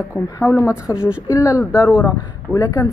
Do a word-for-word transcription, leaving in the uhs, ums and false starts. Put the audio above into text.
حاولوا ما تخرجوش الا للضرورة، ولا كان.